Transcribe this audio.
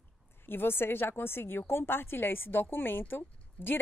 E você já conseguiu compartilhar esse documento.